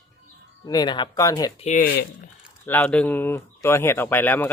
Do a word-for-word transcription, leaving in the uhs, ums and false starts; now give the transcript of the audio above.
นี่นะครับ ก้อนเห็ดที่ เราดึงตัวเห็ดออกไปแล้วมัน